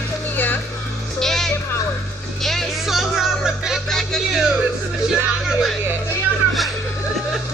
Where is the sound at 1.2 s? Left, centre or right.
Centre.